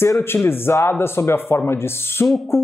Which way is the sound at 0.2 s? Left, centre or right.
Left.